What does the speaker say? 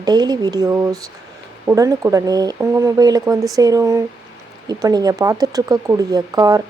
Daily videos உடனுக்குடனே உங்கள் மொபைலுக்கு வந்து சேரும். இப்போ நீங்கள் பார்த்துட்ருக்கக்கூடிய கார்.